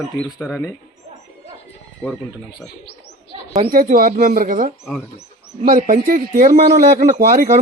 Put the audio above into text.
తీరుస్తారని కోరుకుంటున్నాం sir. Panchayat ward member కదా? అవునండి. మరి పంచాయతీ తీర్మానం లేకుండా క్వారీకి.